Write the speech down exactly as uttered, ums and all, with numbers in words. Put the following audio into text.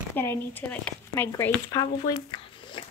That I need to, like, my grades probably.